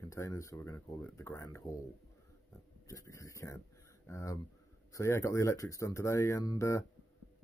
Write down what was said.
Containers, so we're going to call it the Grand Hall, just because you can. So yeah, got the electrics done today, and